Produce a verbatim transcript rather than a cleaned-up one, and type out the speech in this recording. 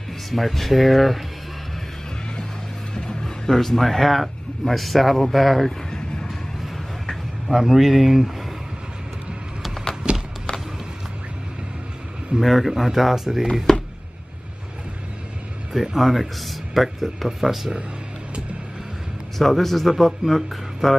This is my chair. There's my hat, my saddlebag. I'm reading American Audacity, The Unexpected Professor. So this is the book nook that I